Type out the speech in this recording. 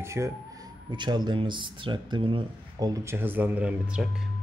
Gerekiyor. Bu çaldığımız track'ta bunu oldukça hızlandıran bir track.